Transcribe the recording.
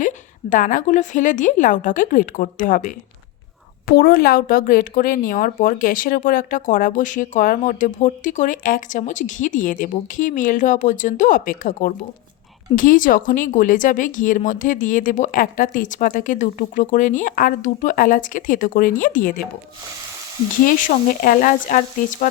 দানাগুলো ফেলে দিয়ে লাউটাকে গ্রেট করতে হবে। পুরো লাউটা গ্রেট করে নেওয়ার পর গ্যাসের ওপর একটা কড়া বসিয়ে কড়ার মধ্যে ভর্তি করে 1 চামচ ঘি দিয়ে দেব। ঘি মেল্ট হওয়া পর্যন্ত অপেক্ষা করব। ঘি যখনই গলে যাবে ঘিয়ের মধ্যে দিয়ে দেব একটা তেজপাতাকে দু টুকরো করে নিয়ে আর দুটো এলাচকে থেতো করে নিয়ে দিয়ে দেব। ঘিয়ের সঙ্গে এলাচ আর তেজপাতা।